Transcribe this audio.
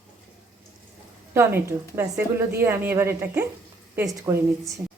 Tomato. ব্যাস, এগুলো দিয়ে আমি এবার এটাকে পেস্ট করে নিচ্ছি।